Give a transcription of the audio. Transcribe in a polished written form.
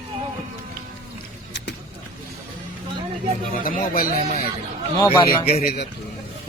आता मोबाईल नाही माझ्याकडे. मोबाईल नाही. घरी जातो.